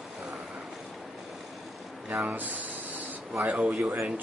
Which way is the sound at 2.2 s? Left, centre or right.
Right.